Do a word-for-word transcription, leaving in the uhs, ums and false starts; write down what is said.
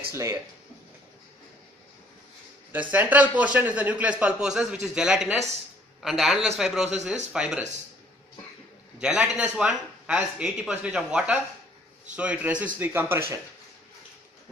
Layer. The central portion is the nucleus pulposus, which is gelatinous, and the annulus fibrosus is fibrous. Gelatinous one has eighty percent of water, so it resists the compression.